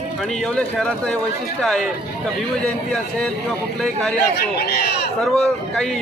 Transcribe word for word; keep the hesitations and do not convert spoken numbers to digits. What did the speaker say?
आणि येवले शहराचं हे वैशिष्ट्य आहे का भीमजयंती असेल किंवा कुठलंही कार्य असो, सर्व काही.